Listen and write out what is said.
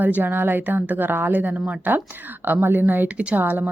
మరి జనాలు అయితే అంతగా రాలేదనమాట. మళ్ళీ నైట్కి చాలా.